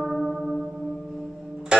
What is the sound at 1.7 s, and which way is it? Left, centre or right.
Music, centre.